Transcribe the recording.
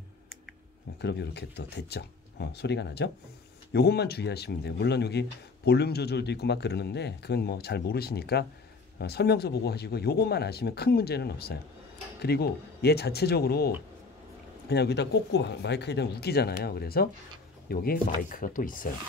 그럼 이렇게 또 됐죠. 소리가 나죠? 요것만 주의하시면 돼요. 물론 여기 볼륨 조절도 있고 막 그러는데 그건 뭐 잘 모르시니까 설명서 보고 하시고 요것만 아시면 큰 문제는 없어요. 그리고 얘 자체적으로 그냥 여기다 꽂고 마이크에 대면 웃기잖아요. 그래서 여기 마이크가 또 있어요.